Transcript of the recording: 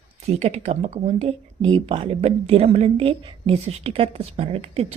చీకటి కమ్మకముందే, నీ బాల్య దినములందే నీ సృష్టికర్త స్మరణకు తెచ్చు.